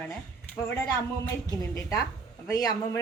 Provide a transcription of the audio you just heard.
അപ്പോൾ ഇവിടെ ഒരു അമ്മൂമ്മ ഇരിക്കുന്നുണ്ട് കേട്ടാ. അപ്പോൾ ഈ അമ്മൂമ്മ.